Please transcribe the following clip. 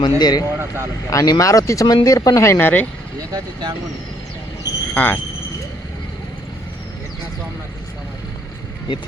मंदिर आहे आणि मारुतीचं मंदिर पण आहे ना रे? हां, इथे.